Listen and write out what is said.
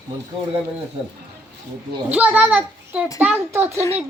मन कवड घालायला चल. जो दादा ते टांगतो.